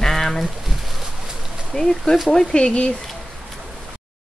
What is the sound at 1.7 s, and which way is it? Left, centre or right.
Speech, left.